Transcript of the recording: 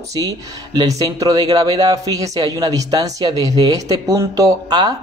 ¿Sí? El centro de gravedad, fíjese, hay una distancia desde este punto A.